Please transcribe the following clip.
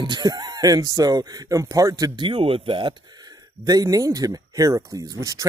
And so, in part to deal with that, they named him Heracles, which